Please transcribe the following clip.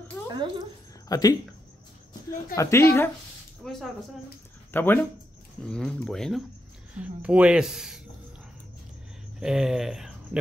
¿A ti? ¿A ti, hija? Muy sabroso, ¿no? ¿Está bueno? Bueno. Pues.